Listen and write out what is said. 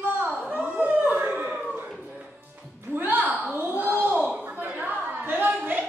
뭐야? 오! 대박인데?